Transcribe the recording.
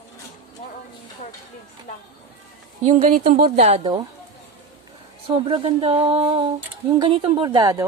More on short sleeves lang. Yung ganitong bordado. Sobra ganda. Yung ganitong bordado.